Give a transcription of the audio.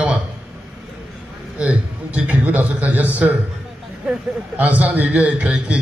Kama. Hey, wonte Twi, woda so ka yes sir. Ansa na ewia yɛtwa cake.